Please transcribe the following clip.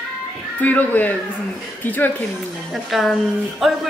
브이로그에 무슨 비주얼 캠 있는 거. 약간 얼굴.